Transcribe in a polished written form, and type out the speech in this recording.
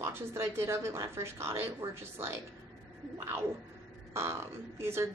Swatches that I did of it when I first got it were just like, wow. These are